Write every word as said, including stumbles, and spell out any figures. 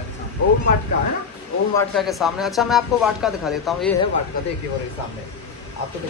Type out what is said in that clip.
ओम वाटिका है ना, ओम वाटिका के सामने। अच्छा मैं आपको वाटिका दिखा देता हूँ, ये है वाटिका, देखिए और सामने आपको।